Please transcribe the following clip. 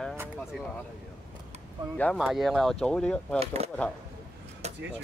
發泄下。有得賣嘢，我又早啲，我又早個頭。自己煮。